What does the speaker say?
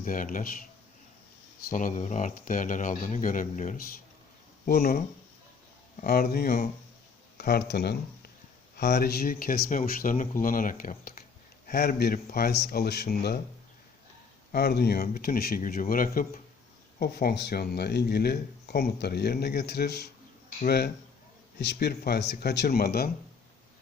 Değerler sola doğru artı değerler aldığını görebiliyoruz. Bunu Arduino kartının harici kesme uçlarını kullanarak yaptık. Her bir pulse alışında Arduino bütün işi gücü bırakıp o fonksiyonla ilgili komutları yerine getirir ve hiçbir pulse'i kaçırmadan.